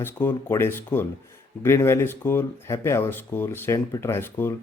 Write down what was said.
High School, Kode School, Green Valley School, Happy Hour School, Saint Peter High School.